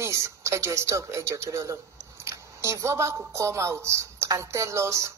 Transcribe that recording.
Please, ẹ jọ̀ọ́, stop, ẹ jọ̀ọ́, torí Ọlọ́run. If Oba could come out and tell us.